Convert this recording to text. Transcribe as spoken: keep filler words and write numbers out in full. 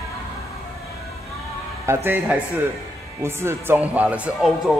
啊，这一台是不是中华的？是欧洲。